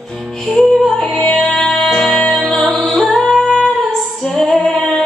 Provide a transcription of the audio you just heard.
Here I am, I'm to stay.